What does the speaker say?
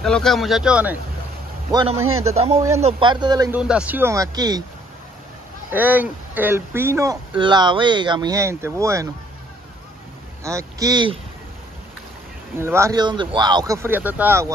¿Qué es lo que es, muchachones? Bueno, mi gente, estamos viendo parte de la inundación aquí en el Pino La Vega, mi gente. Bueno, aquí en el barrio donde, wow, qué fría está esta agua.